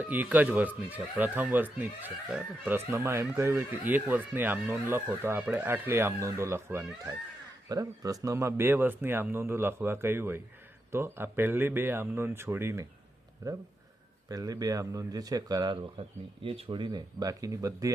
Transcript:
એક જ વર્ષની છે, પ્રથમ વર્ષની જ છે, બરાબર? પ્રશ્નમાં એમ કહ્યું હોય કે એક વર્ષની આમનોંધ લખો તો આપણે આટલી આમનોંધો લખવાની થાય, બરાબર? પ્રશ્નમાં 2 વર્ષની આમનોંધો લખવા કહ્યું હોય તો આ પહેલી બે આમનોંધ છોડીને, બરાબર, પહેલી બે આમનોંધ જે છે કરાર વખતની એ છોડીને બાકીની બધી.